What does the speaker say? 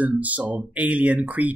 Of alien creatures.